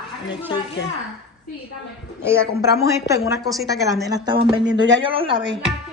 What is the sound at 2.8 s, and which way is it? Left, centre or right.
A woman's voice, centre.